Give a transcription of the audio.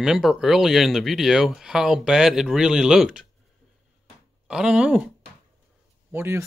Remember earlier in the video how bad it really looked. I don't know. What do you